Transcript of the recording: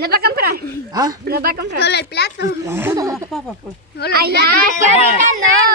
¿No va a comprar? ¿Ah? ¿No va a comprar? Solo el plato. Las papas, pues. Ay, ya, que ahorita no.